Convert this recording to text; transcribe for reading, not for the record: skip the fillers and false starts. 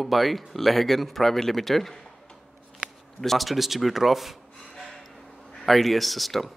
By Lehagen Private Limited, master distributor of IDS system.